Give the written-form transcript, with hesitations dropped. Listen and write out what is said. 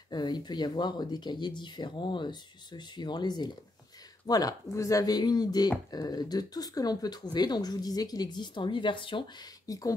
Il peut y avoir des cahiers différents suivant les élèves. Voilà, vous avez une idée de tout ce que l'on peut trouver. Donc, je vous disais qu'il existe en 8 versions, y compris